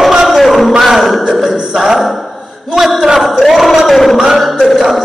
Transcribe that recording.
Normal de pensar, nuestra forma normal de caminar.